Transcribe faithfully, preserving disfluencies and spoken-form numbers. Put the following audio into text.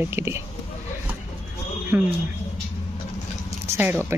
ఇది side open.